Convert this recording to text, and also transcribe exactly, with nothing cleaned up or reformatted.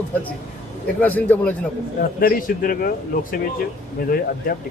स्वतःची, एकनाथ शिंदेच्या मुलाची नको. रत्नागिरी सिंधुदुर्ग लोकसभेचे उमेदवारी अद्याप.